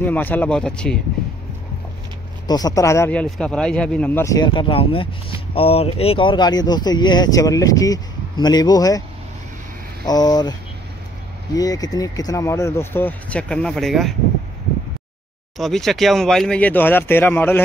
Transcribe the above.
में माशाल्लाह बहुत अच्छी है। तो 70,000 रियाल इसका प्राइस है। अभी नंबर शेयर कर रहा हूँ मैं। और एक और गाड़ी है दोस्तों, ये है चेवरलेट की मलिबू है। और ये कितना मॉडल है दोस्तों, चेक करना पड़ेगा। तो अभी चेक किया मोबाइल में, ये 2013 मॉडल है।